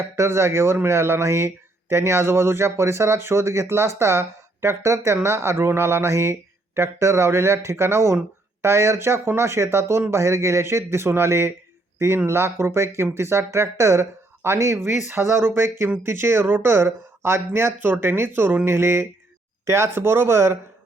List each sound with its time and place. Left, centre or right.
0.0 s speech: right
14.8 s speech: right